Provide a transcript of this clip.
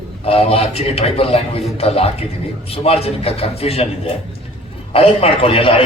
Actually tribal language ಅಂತ ಅಲ್ಲಿ ಹಾಕಿದೀವಿ. ಸುಮಾರು ಜನಕ್ಕೆ ಕನ್ಫ್ಯೂಷನ್ ಇದೆ. ಅರೇಂಜ್ ಮಾಡ್ಕೊಳ್ಳಿ ಎಲ್ಲ.